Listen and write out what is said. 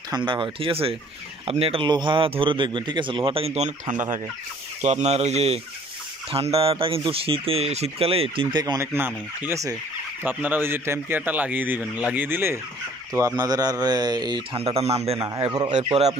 ঠান্ডা হয়, ঠিক আছে। আপনি একটা লোহা ধরে দেখবেন, ঠিক আছে, লোহাটা কিন্তু অনেক ঠান্ডা থাকে। তো আপনার ওই যে ঠান্ডাটা কিন্তু শীতকালে টিন থেকে অনেক নামে, ঠিক আছে। তো আপনারা ওই যে টেম্পকেয়ারটা লাগিয়ে দিবেন, লাগিয়ে দিলে তো আপনাদের আর এই ঠান্ডাটা নামবে না। এরপরে।